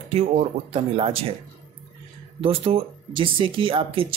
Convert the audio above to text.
और उत्तम इलाज है दोस्तों, जिससे कि आपके।